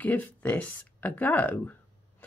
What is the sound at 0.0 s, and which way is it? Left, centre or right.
Speech, centre.